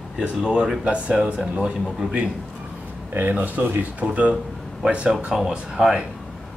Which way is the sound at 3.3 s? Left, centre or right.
Right.